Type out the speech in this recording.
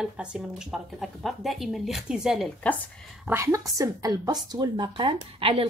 القاسم المشترك الأكبر دائما لاختزال الكسر راح نقسم البسط والمقام على.